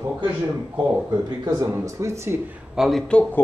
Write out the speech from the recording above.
Pokažem kolo koje je prikazano na slici, ali to kolo